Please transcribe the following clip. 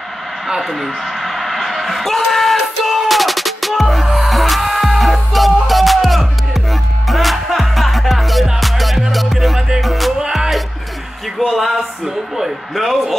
Ah, também. Golaço! Golaço! Agora eu vou querer fazer gol. Ai! Que golaço! Não foi. Não,